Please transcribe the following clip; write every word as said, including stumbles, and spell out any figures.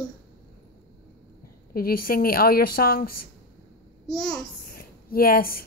Did you sing me all your songs? Yes. Yes.